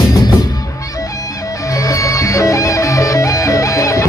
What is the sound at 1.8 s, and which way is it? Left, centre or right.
Music, left.